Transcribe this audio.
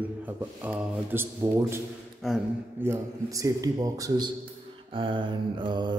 Have this boards and yeah, safety boxes and.